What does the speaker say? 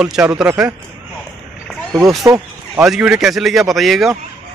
चारों तरफ है। तो दोस्तों आज की वीडियो कैसी लगी आप बताइएगा।